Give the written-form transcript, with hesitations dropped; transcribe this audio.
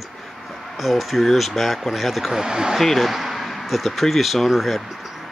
A few years back when I had the car repainted, that the previous owner had